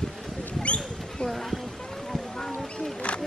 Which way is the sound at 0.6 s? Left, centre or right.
Left.